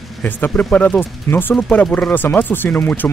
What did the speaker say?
Está preparado no solo para borrar a Zamasu, sino mucho